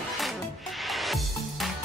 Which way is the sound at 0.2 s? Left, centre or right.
Centre.